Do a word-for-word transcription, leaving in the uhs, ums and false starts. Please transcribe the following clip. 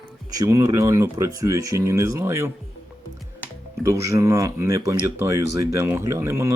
Чи воно реально працює, чи ні, не знаю. Довжина не пам'ятаю, зайдемо, глянемо на.